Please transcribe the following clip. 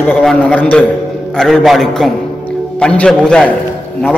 பகவான் அமர்ந்து அருள்பாலிக்கும் பஞ்சபூத நவ.